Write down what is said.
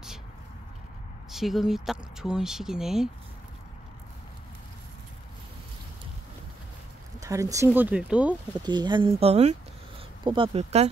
지금이 딱 좋은 시기네. 다른 친구들도 어디 한번 뽑아볼까?